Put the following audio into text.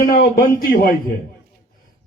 યોજનાઓ બનતી હોય છે.